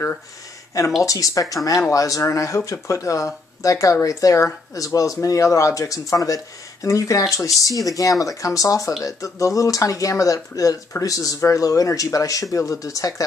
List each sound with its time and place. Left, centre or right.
1.0 s speech: left